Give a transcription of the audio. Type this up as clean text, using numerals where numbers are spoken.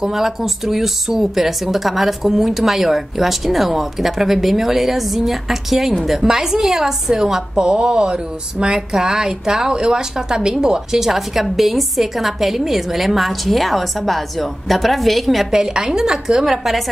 Como ela construiu super, a segunda camada ficou muito maior. Eu acho que não, ó, porque dá pra ver bem minha olheirazinha aqui ainda. Mas em relação a poros, marcar e tal, eu acho que ela tá bem boa. Gente, ela fica bem seca na pele mesmo. Ela é mate real, essa base, ó. Dá pra ver que minha pele, ainda na câmera, parece